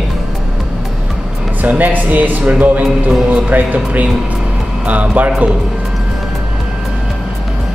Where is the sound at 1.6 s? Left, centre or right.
Right.